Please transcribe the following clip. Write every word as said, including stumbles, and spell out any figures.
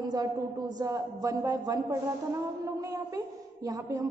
ज़ा, to to ज़ा, one by one पढ़ रहा था ना हम लोग ने यहाँ पे। यहाँ पे हम।